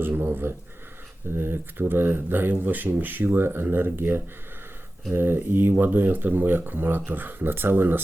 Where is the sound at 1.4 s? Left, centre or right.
Right.